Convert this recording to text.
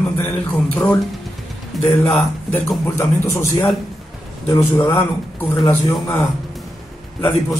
Mantener el control del comportamiento social de los ciudadanos con relación a la disposición.